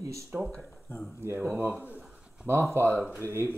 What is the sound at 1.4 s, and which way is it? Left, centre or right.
Speech, right.